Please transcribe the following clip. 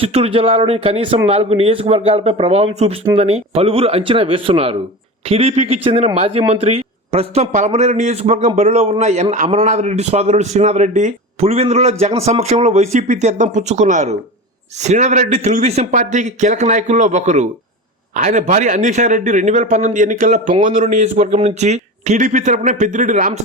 చిత్తూరు జిల్లాలోని కనీసం 4 నియోజకవర్గాలపై ప్రభావం చూపిస్తుందని పలువురు అంచనా వేస్తున్నారు. టీడీపీకి చెందిన మాజీ మంత్రి, ప్రస్తుతం పలమనేరు నియోజకవర్గం బరిలో ఉన్న ఎన్ అమరనాథ్ రెడ్డి సోదరుడు శ్రీనాథ్ రెడ్డి పులివెందులలో జగన్ సమక్షంలో వైసీపీ తీర్థం పుచ్చుకున్నారు. శ్రీనాథ్ రెడ్డి తెలుగుదేశం పార్టీకి కీలక నాయకుల్లో ఒకరు. ఆయన భార్య అనీషారెడ్డి 2019 ఎన్నికల్లో పుంగనూరు నియోజకవర్గం నుంచి టీడీపీ తరపున పెద్దిరెడ్డి.